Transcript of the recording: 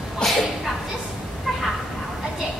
Walking practice for half an hour a day.